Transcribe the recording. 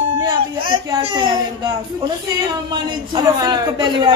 Me have the car tire them gone. You see? I just little belly.